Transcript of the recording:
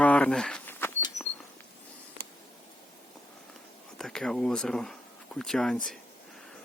Гарне. Отаке озеро в Кутянці.